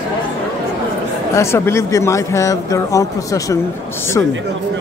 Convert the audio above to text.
As I believe they might have their own procession soon.